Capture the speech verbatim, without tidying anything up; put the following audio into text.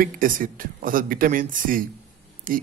Acid অৰ্থাৎ vitamin C. ই।